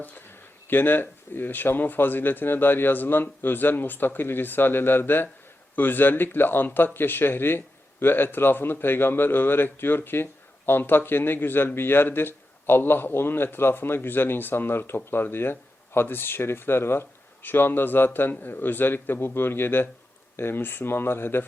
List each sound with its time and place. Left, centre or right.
0.7 s a man's voice: left